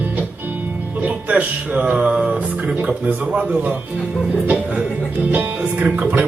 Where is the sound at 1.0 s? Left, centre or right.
Right.